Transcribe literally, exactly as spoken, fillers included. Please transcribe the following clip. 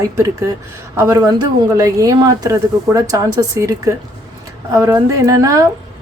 வாய்ப்பு இருக்குது. அவர் வந்து உங்களை ஏமாத்துறதுக்கு கூட சான்சஸ் இருக்குது. அவர் வந்து என்னென்னா.